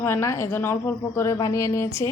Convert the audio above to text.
হয় না, এজন্য অল্প অল্প করে বানিয়ে নিয়েছি।